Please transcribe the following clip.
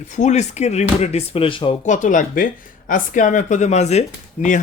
Full screen রিমোটের display সহ কত লাগবে, আজকে আমি আপনাদের মাঝে নিয়ে।